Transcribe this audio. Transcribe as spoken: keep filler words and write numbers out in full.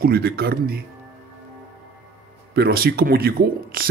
Y de carne. Pero así como llegó, se